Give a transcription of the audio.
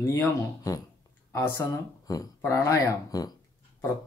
नियम, आसन, प्राणायाम.